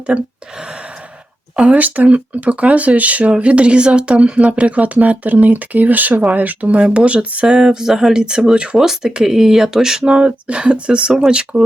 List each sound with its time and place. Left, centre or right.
0.1 s speech: centre
1.5 s speech: right